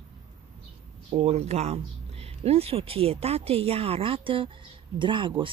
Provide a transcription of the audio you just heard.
Olga. În societate ea arată dragoste.